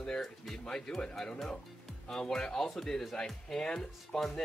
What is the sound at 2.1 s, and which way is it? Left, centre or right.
Speech, centre.